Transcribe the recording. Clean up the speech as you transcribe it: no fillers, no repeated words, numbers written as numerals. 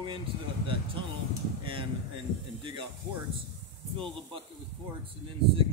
Into that tunnel and dig out quartz, fill the bucket with quartz, and then signal.